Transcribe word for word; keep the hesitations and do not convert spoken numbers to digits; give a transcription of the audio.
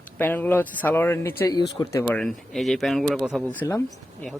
প্যানেলগুলো হচ্ছে সালোয়ারের নিচে ইউজ করতে পারেন। এই যে প্যানেলগুলোর কথা বলছিলাম, এই।